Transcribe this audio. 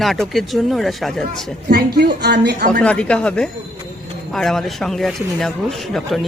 নাটকের জন্য ওরা সাজাচ্ছে। Thank you. আমি পথনাটিকা হবে। আর আমাদের সঙ্গে আছে মীনা ঘোষ, ডক্টর।